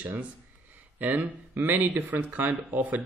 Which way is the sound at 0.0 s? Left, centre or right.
Right.